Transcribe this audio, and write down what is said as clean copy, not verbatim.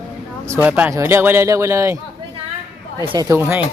สวยป่ะสวยเลือกไว้เลยเลือกไว้เลย ไปใส่ถุงให้